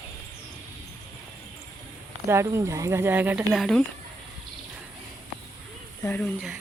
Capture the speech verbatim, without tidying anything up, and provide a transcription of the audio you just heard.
দারুণ জায়গা, জায়গাটা দারুণ, দারুণ জায়গা।